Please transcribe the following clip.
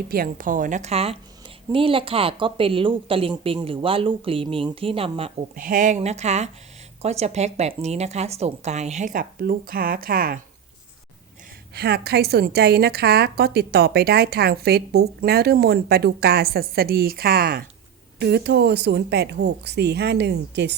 เพียงพอนะคะ นี่แหละค่ะก็เป็นลูกตะลิงปิง หรือว่าลูกหลีหมิงที่นำมาอบแห้งนะคะ ก็จะแพ็คแบบนี้นะคะ ส่งกายให้กับลูกค้าค่ะ หากใครสนใจนะคะ ก็ติดต่อไปได้ทาง Facebook นฤมลปดุกาสัสดีค่ะ หรือโทร 086451 7